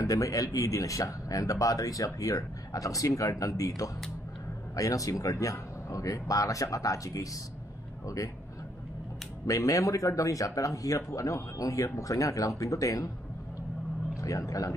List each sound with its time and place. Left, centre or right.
0.0 s speech: left
9.5 s speech: left
14.2 s speech: left